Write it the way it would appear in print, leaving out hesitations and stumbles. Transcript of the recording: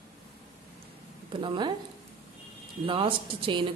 இப்போ நம்ம லாஸ்ட் செயினுக்கு.